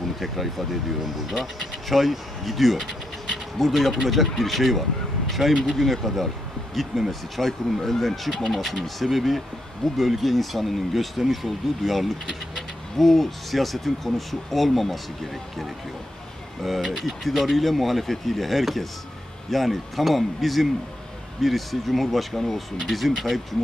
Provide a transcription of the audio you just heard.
Bunu tekrar ifade ediyorum burada. Çay gidiyor. Burada yapılacak bir şey var. Çayın bugüne kadar gitmemesi, Çaykur'un elden çıkmamasının sebebi bu bölge insanının göstermiş olduğu duyarlılıktır. Bu siyasetin konusu olmaması gerekiyor. İktidarıyla muhalefetiyle herkes, yani tamam bizim birisi Cumhurbaşkanı olsun, bizim Tayyip Cumhurbaşkanı.